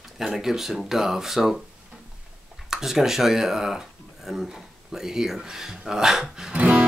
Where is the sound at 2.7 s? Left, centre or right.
Centre.